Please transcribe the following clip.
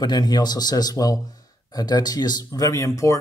But then he also says, well, that he is very important.